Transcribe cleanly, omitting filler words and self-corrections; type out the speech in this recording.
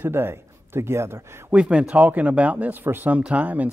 Today together. We've been talking about this for some time in